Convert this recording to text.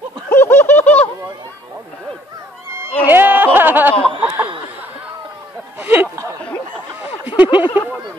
Yeah.